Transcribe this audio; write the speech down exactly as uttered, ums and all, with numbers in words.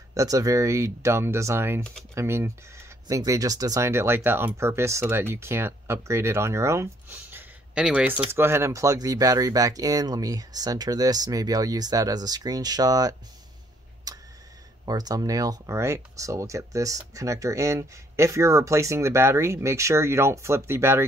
That's a very dumb design. I mean, I think they just designed it like that on purpose so that you can't upgrade it on your own. Anyways, let's go ahead and plug the battery back in. Let me center this. Maybe I'll use that as a screenshot or thumbnail. All right, so we'll get this connector in. If you're replacing the battery, make sure you don't flip the battery